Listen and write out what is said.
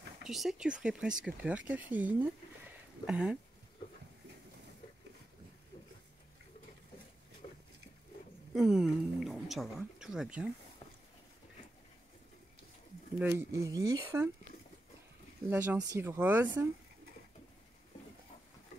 Tu sais que tu ferais presque peur, Caféine, hein? Non, ça va, tout va bien. L'œil est vif, la gencive rose.